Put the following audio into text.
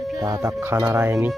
तर आता खाणार आहे मी.